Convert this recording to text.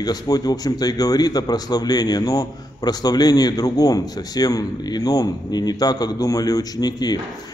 Господь, в общем-то, и говорит о прославлении, но прославлении другом, совсем ином, и не так, как думали ученики.